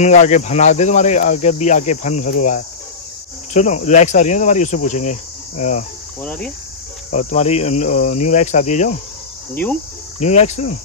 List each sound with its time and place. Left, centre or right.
0.0 s speech: left
6.2 s cricket: centre
7.1 s speech: left
10.2 s speech: left